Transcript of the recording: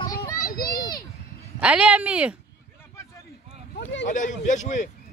Allez, Amir. Allez, Ayoub, bien joué.